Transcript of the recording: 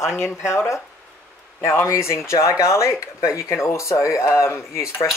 Onion powder. Now I'm using jar garlic, but you can also use fresh